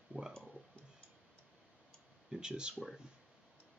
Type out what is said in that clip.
12 inches squared.